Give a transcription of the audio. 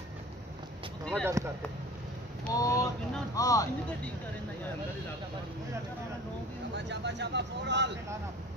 4 all.